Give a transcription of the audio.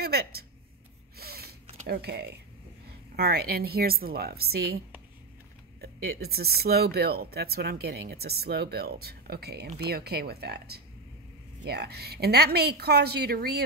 Move it. Okay. All right, and here's the love. See? It's a slow build. That's what I'm getting. It's a slow build. Okay, and be okay with that. Yeah. And that may cause you to